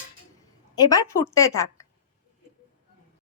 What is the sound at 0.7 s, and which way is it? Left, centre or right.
Speech, centre.